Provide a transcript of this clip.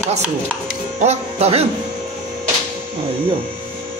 Passou. Ó, tá vendo? Aí, ó.